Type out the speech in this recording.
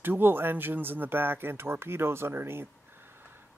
Dual engines in the back and torpedoes underneath.